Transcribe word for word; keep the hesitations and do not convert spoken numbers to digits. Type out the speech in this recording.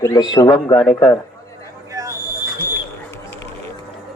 Shubham Ghanekar.